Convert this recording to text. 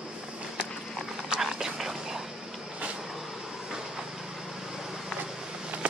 We can look here.